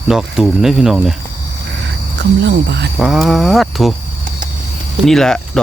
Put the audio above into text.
ดอกตูมเนี่ยพี่น้องเนี่ย กำลังบาน ป๊าดโถนี่แหละด